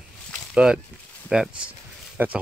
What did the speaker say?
But that's a